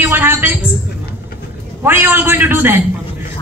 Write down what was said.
What happens? What are you all going to do then?